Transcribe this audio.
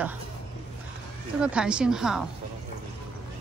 这个弹性好。